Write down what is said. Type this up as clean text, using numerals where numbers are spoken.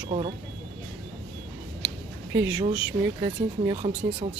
اورو، فيه جوج 130 في 150 سنتيم.